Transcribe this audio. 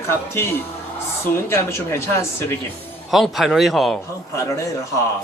ครับที่ศูนย์การประชุมแห่งชาติสิริกิติ์ ห้อง Plenary Hall ห้องพระได้ราคา